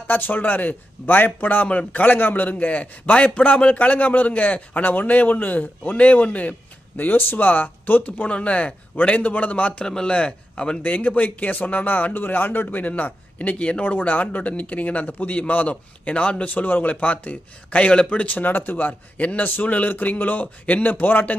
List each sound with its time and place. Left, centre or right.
0.1 s a man's voice: left
9.8 s a man's voice: centre; by 18.9 s left
19.1 s a man's voice: left
21.0 s a man's voice: left